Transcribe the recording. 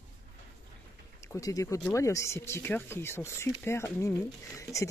Côté déco de Noël, il y a aussi ces petits cœurs qui sont super mimi. C'est